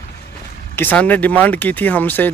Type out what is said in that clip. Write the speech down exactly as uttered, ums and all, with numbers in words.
किसान ने डिमांड की थी हमसे।